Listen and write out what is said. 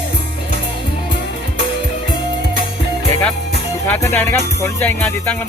โอเคครับลูกค้าท่านใดนะครับ สนใจงานติดตั้งลำ